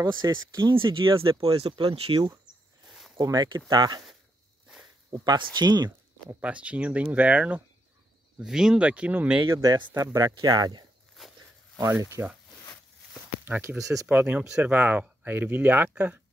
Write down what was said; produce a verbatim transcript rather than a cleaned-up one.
Vocês, quinze dias depois do plantio, como é que tá o pastinho, o pastinho de inverno vindo aqui no meio desta braquiária. Olha aqui, ó. Aqui vocês podem observar, ó, a ervilhaca.